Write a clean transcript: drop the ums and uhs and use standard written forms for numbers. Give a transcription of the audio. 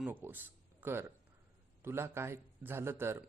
नकोस. कर. तुला काय झालं तर?